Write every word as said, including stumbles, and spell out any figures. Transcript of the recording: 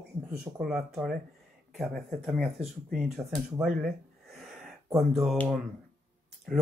Incluso con los actores que a veces también hacen sus pinitos, hacen sus bailes. Cuando